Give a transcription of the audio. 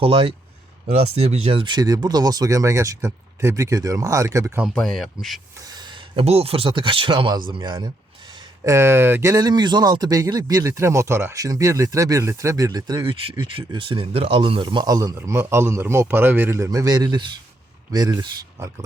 Kolay rastlayabileceğiniz bir şey değil. Burada Volkswagen ben gerçekten tebrik ediyorum. Harika bir kampanya yapmış. Bu fırsatı kaçıramazdım yani. Gelelim 116 beygirlik 1 litre motora. Şimdi 1 litre, 1 litre, 1 litre 3 silindir alınır mı? Alınır mı? Alınır mı? O para verilir mi? Verilir. Verilir arkadaşlar.